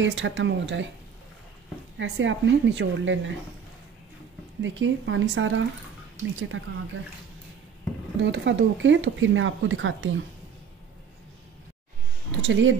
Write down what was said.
Paste ख़त्म हो जाए। ऐसे आपने निचोड़ लेना है। देखिए पानी सारा नीचे तक आ गया। दो दफ़ा धो के तो फिर मैं आपको दिखाती हूँ। तो चलिए।